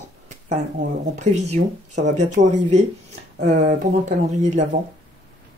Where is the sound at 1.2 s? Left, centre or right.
Right.